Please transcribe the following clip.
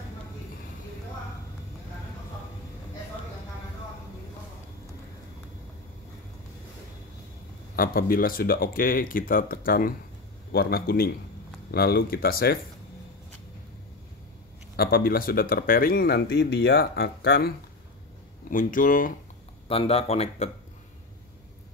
Apabila sudah oke, kita tekan warna kuning, lalu kita save. Apabila sudah terpairing, nanti dia akan muncul tanda connected.